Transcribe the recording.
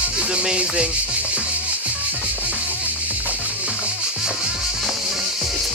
It's amazing. It's